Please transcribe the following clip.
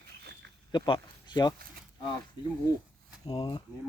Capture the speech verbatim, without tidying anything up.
กระเปาะเขียว อ่าสีชมพู อ๋อ นี่